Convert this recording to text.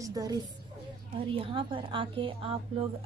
दरिस। और यहाँ पर आके आप लोग।